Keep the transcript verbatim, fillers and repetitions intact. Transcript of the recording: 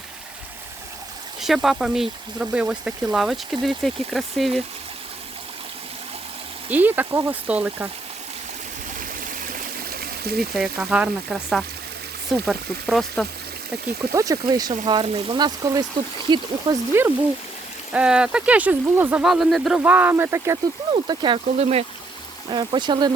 Ще папа мій зробив ось такі лавочки, дивіться, які красиві. І такого столика. Дивіться, яка гарна краса. Супер тут просто такий куточок вийшов гарний. Бо в нас колись тут вхід у хоздвір був. Е, таке щось було завалене дровами, таке тут, ну таке, коли ми е, почали.